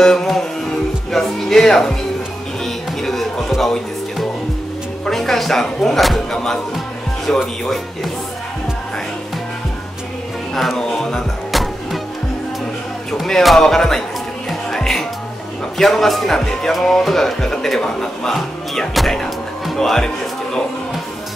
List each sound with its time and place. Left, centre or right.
0.0 s music: centre
1.1 s speech: centre
2.6 s music: centre
5.0 s speech: centre
7.6 s speech: centre
10.5 s music: centre
10.9 s speech: centre
13.2 s speech: centre
14.5 s music: centre
15.8 s speech: centre